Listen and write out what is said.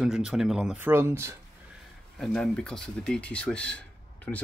220mm on the front, and then because of the DT Swiss 27